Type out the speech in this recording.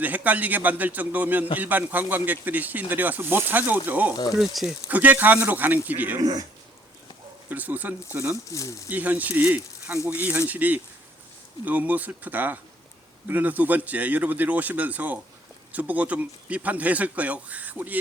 헷갈리게 만들 정도면 일반 관광객들이 시인들이 와서 못 찾아오죠. 그렇지. 그게 간으로 가는 길이에요. 그래서 우선 저는 이 현실이, 한국 이 현실이 너무 슬프다. 그러나 두 번째, 여러분들이 오시면서 저보고 좀 비판도 했을 거예요. 우리.